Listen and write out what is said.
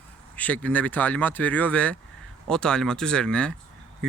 Şeklinde bir talimat veriyor ve o talimat üzerine.